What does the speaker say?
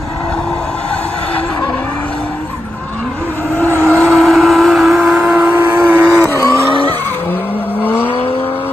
(no speech)